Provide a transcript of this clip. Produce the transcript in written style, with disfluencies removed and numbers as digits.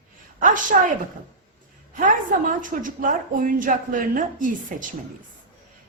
Aşağıya bakalım. Her zaman çocuklar oyuncaklarını iyi seçmeliyiz.